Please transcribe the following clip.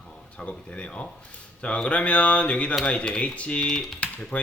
작업이 되네요. 자, 그러면 여기다가 이제 h 100%